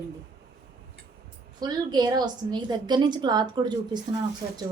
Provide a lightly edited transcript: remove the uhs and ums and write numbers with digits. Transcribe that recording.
Full గేరా వస్తుంది. మీకు దగ్గర నుంచి క్లాత్ కూడా చూపిస్తున్నాను, ఒకసారి చూడండి.